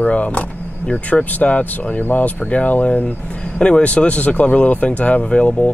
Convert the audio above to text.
Your trip stats on your miles per gallon. Anyway, so this is a clever little thing to have available.